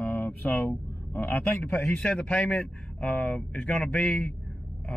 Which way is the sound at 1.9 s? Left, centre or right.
Centre.